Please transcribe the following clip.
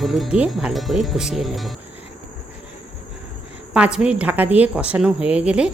হলুদ দিয়ে ভালো করে কষিয়ে নেব। 5 মিনিট ঢাকা দিয়ে কষানো হয়ে গেলে।